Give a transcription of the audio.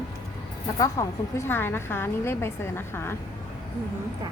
แล้วก็ของคุณผู้ชายนะคะ นี่เลขใบ cer นะคะ อือหือจ้ะ